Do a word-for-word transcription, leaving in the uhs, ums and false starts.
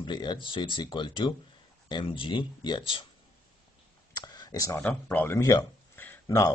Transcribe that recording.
H, so it's equal to M G H. It's not a problem here. Now.